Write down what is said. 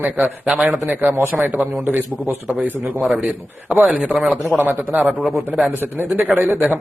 രാമായണത്തിനെയൊക്കെ മോശമായിട്ട് പറഞ്ഞുകൊണ്ട് Facebook post ഇട്ടപ്പോൾ ഈ സുനിൽകുമാർ എവിടെയായിരുന്നു? അപ്പോൾ ഇലഞ്ഞിത്തറ മേളത്തിന്, കുടമാറ്റത്തിന്, ആറാട്ടുപുഴ പൂരത്തിന്, ബാൻഡ് സെറ്റിന്, ഇതിന്റെ ഇടയിൽ ഇദ്ദേഹം